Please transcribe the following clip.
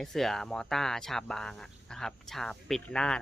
เสือมอต้าฉาบบางอะนะครับ ฉาบปิดหน้า